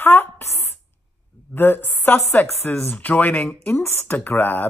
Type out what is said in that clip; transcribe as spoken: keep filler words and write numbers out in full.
Perhaps the Sussexes joining Instagram.